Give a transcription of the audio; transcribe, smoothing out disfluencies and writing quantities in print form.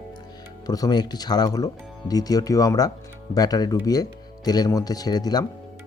প্রথমে একটি ছাড়া হলো, দ্বিতীয়টিও আমরা ব্যাটারে ডুবিয়ে তেলের মধ্যে ছেড়ে দিলাম।